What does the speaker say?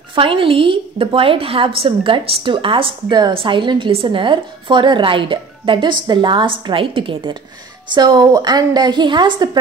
Finally, the poet have some guts to ask the silent listener for a ride. That is the last ride together. So, and he has the